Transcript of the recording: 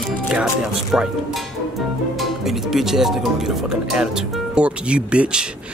Goddamn Sprite. And this bitch ass nigga gonna get a fucking attitude. Warped you bitch.